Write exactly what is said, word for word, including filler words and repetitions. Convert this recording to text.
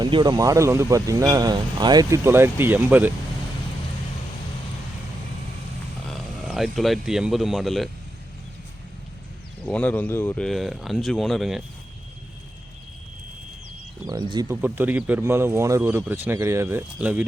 வண்டியோட மாடல் வந்து பார்த்திங்கன்னா ஆயிரத்தி தொள்ளாயிரத்தி எண்பது ஆயிரத்தி தொள்ளாயிரத்தி எண்பது மாடலு. ஓனர் வந்து ஒரு அஞ்சு ஓனருங்க. ஜீப்பை பொறுத்த வரைக்கும் பெரும்பாலும் ஓனர் ஒரு பிரச்சனை கிடையாது. எல்லாம் வீடியோ.